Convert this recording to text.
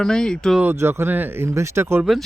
কারণেই একটু যখন ইনভেস্টটা করবেন।